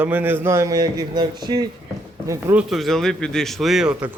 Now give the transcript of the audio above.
Ми не знаємо, як їх навчити. Ну, просто взяли, підійшли, отако.